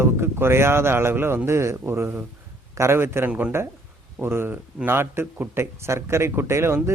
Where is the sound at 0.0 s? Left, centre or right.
Right.